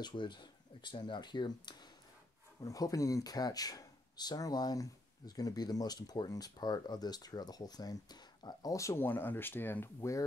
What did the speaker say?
Would extend out here. What I'm hoping you can catch, center line is going to be the most important part of this throughout the whole thing. I also want to understand where